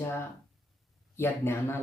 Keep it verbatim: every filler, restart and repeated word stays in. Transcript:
या ज्ञानाला.